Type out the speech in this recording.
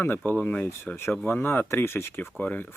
Полуницю, щоб вона трішечки.